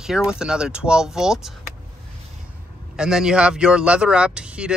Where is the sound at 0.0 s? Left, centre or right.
Centre.